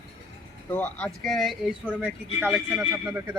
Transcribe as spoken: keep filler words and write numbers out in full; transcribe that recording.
তো আজকে এই শোরুমে কী কী কালেকশন আছে আপনাদেরকে।